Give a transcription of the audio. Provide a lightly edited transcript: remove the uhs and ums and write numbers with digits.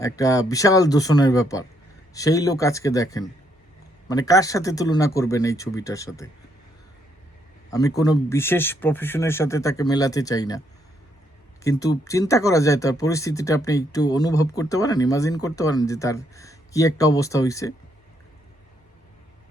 একটা বিশাল দূষণের ব্যাপার। সেই লোক আজকে দেখেন, মানে কার সাথে তুলনা করবেন এই ছবিটার সাথে? আমি কোনো বিশেষ প্রফেশনের সাথে তাকে মেলাতে চাই না, কিন্তু চিন্তা করা যায় তার পরিস্থিতিটা আপনি একটু অনুভব করতে পারেন, ইমাজিন করতে পারেন যে তার কি একটা অবস্থা হয়েছে।